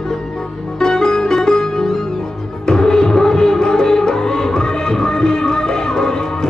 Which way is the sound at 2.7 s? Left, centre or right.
Centre.